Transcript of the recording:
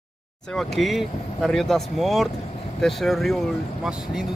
Passeio aqui, na Rio das Mortes, terceiro rio mais lindo.